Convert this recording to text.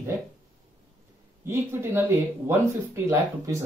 ಇದೆ. ಈಕ್ವಿಟಿನಲ್ಲಿ 150 lac rupees.